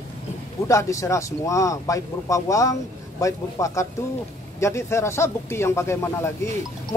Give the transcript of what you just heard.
Udah diserah semua, baik berupa uang, baik berupa kartu. Jadi saya rasa bukti yang bagaimana lagi.